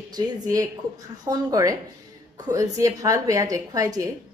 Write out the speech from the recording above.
যিয়ে খুব শাসন কৰে, যিয়ে ভাল বেয়া দেখুৱাই দিয়ে।